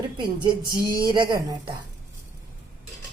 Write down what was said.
ഒരു പിഞ്ച് ജീരകമാണ് കേട്ടോ.